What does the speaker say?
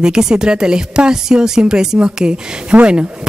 De qué se trata el espacio. Siempre decimos que, bueno,